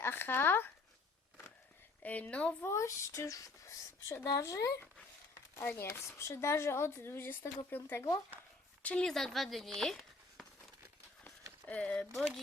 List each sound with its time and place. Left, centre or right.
0.0 s a woman's voice: left
2.0 s a woman's voice: left
2.6 s speech: left
5.5 s speech: left
9.0 s speech: centre
11.6 s speech: centre